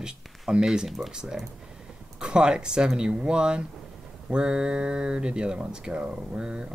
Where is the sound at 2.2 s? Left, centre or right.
Centre.